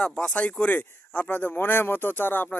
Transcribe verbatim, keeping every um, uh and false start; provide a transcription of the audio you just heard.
বাছাই করে আপনাদের মনের মতো চারা আপনার।